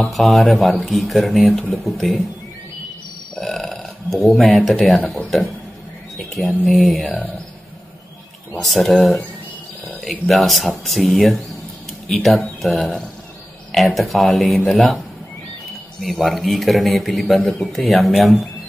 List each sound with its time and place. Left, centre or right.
0.1 s a man's voice: centre
1.4 s speech: centre
1.7 s a man's voice: centre
3.3 s burping: centre
4.4 s a man's voice: centre
7.1 s speech: left
8.5 s a man's voice: centre
16.0 s a man's voice: centre